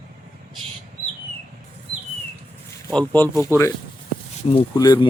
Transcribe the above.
অল্প অল্প করে মুকুলের।